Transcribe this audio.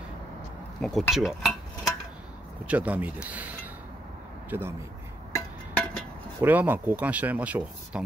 まあ、こっちはダミーです。じゃあダミー。これはまあ交換しちゃいましょう。単